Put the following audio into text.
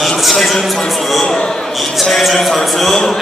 이채준 선수, 이채준 선수.